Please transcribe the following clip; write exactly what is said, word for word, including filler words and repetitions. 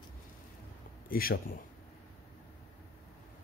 Échappement.